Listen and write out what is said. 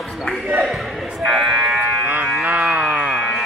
Nah.